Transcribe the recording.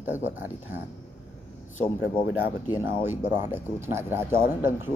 ទៅគាត់អធិដ្ឋានសូមព្រះបិតាប្រទានឲ្យបរិសដែលគ្រោះថ្នាក់ចរាចរណ៍ហ្នឹងដឹងខ្លួន។